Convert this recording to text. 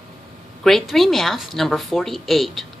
Grade 3 Math, number 48.